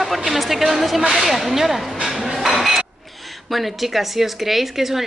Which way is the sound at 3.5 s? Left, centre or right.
Centre.